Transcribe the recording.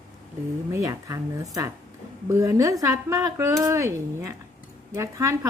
หรือไม่อยากทานเนื้อสัตว์ เบื่อเนื้อสัตว์มากเลยอย่างเงี้ยอยากทานผัก